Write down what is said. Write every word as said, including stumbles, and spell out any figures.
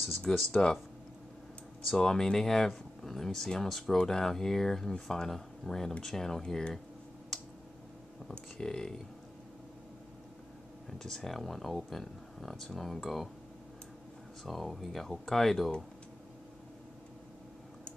Is good stuff. So I mean, they have, let me see, I'm gonna scroll down here. Let me find a random channel here. Okay, I just had one open not too long ago. So we got Hokkaido.